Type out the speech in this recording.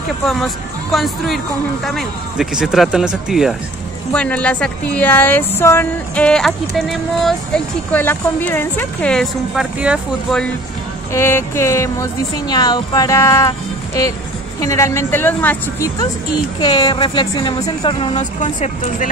Que podemos construir conjuntamente. ¿De qué se tratan las actividades? Bueno, las actividades son, aquí tenemos el Chico de la Convivencia, que es un partido de fútbol que hemos diseñado para generalmente los más chiquitos y que reflexionemos en torno a unos conceptos de la